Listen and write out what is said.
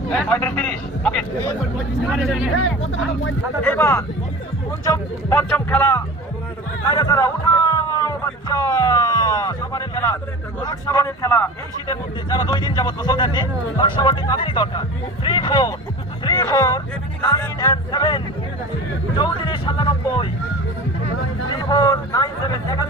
35 30, ওকে। এবার পঞ্চম খেলা, তারা উঠাও বাচ্চা, সাবানের খেলা, লাক্স সাবানের খেলা। এই শীতের মধ্যে যারা 2 দিন যাবত গোসল দেননি, লাক্স সাবানটি তাদেরই দরকার। 3 4 3 4 9 and 7, 34 97, 3497। দেখা।